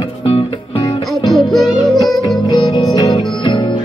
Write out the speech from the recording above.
I keep running 11:59.